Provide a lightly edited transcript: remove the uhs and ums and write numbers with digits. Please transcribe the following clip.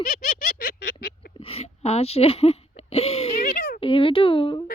হাসে। এ মিঠু।